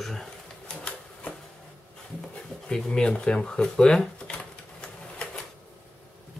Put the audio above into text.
Пигмент МХП.